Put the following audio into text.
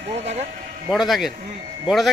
বড় দাগের। বড় দাগের। বড়।